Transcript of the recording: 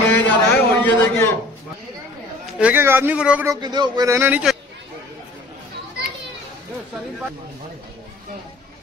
जा रहा है। और ये देखिए, एक एक आदमी को रोक रोक के दो, कोई रहना नहीं चाहिए।